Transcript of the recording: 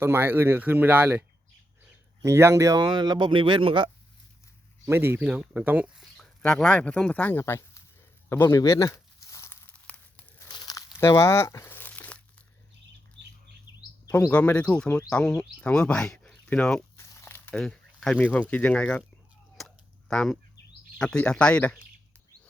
ต้นไม้อื่นก็ขึ้นไม่ได้เลย มีอย่างเดียวระบบนิเวศมันก็ ไม่ดีพี่น้อง มันต้อง หลากหลายผสมผสานกันไป ระบบนิเวศนะ แต่ว่า ผมก็ไม่ได้ถูกเสมอต้องเสมอไป พี่น้อง เออ ใครมีความคิดยังไงก็ ตาม อัธยาศัยนะ